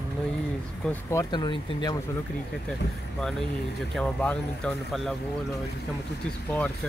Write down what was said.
Noi con sport non intendiamo solo cricket, ma noi giochiamo a badminton, pallavolo, giochiamo tutti sport.